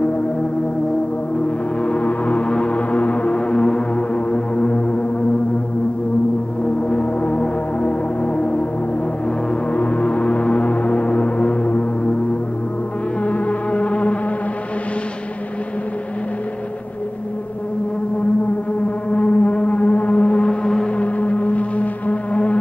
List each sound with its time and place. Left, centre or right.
1.8 s music: left
6.9 s music: left
9.7 s music: left
13.2 s insect: left
19.0 s music: left
21.0 s music: left